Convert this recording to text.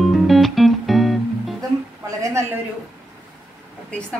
ഇതും വളരെ നല്ലൊരു, പ്രത്യേകിച്ച്.